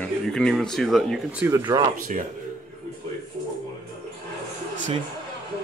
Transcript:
You can even see the drops here. See?